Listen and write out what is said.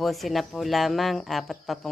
Ubusin na po lamang, apat pa pong.